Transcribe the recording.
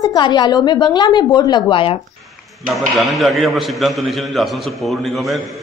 कार्यालयों में बंगला में बोर्ड लगवाया। না, আপনারা জানেন যে আগেই আমরা সিদ্ধান্ত নিয়েছিলাম যে আসানসোল পৌর নিগমের।